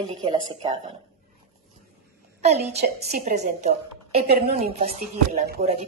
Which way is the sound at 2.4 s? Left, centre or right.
Centre.